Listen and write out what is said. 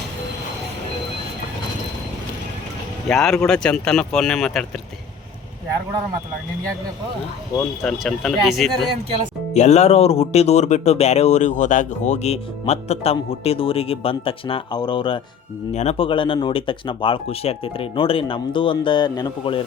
ಯಾರು ಕೂಡ ಚಂತನ ಫೋನ್ನೇ ಮಾತಾಡ್ತಿರ್ತಿ? ಯಾರು ಕೂಡ ಮಾತಾಡ, ನಿನ್ಗೆ ಯಾಕೆ ಬೇಕು? ಫೋನ್ ತನ್ನ ಚಂತನ ಬಿಸಿ ಇದ್ದು. ಏನ್ ಕೆಲಸ? ಎಲ್ಲರೂ ಅವ್ರು ಹುಟ್ಟಿದ ಊರು ಬಿಟ್ಟು ಬೇರೆ ಊರಿಗೆ ಹೋದಾಗ ಹೋಗಿ ಮತ್ತು ತಮ್ಮ ಹುಟ್ಟಿದ ಊರಿಗೆ ಬಂದ ತಕ್ಷಣ ಅವ್ರವ್ರ ನೆನಪುಗಳನ್ನು ನೋಡಿದ ತಕ್ಷಣ ಭಾಳ ಖುಷಿ ಆಗ್ತೈತೆ ರೀ. ನೋಡ್ರಿ, ನಮ್ಮದು ಒಂದು ನೆನಪುಗಳು.